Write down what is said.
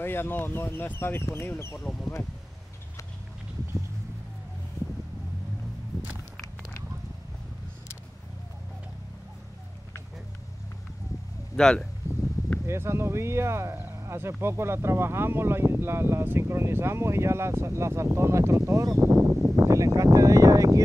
Ella no está disponible por los momentos. Dale. Esa novilla hace poco la trabajamos, la sincronizamos y ya la saltó nuestro toro. El encaste de ella es.